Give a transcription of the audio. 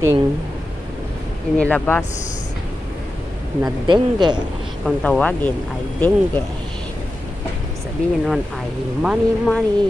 Ating inilabas na dengue, kung tawagin ay dengue. Sabihin nun ay money money.